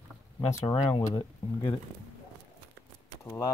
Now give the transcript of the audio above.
Mess around with it and get it to line.